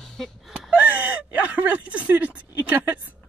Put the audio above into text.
Yeah, I really just needed to eat, guys.